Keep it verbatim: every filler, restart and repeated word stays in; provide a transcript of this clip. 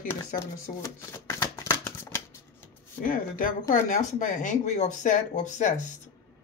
The Seven of Swords. Yeah, the Devil card. Now somebody angry or upset or obsessed.